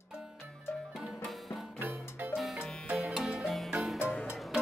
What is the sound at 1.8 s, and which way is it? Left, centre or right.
Music, right.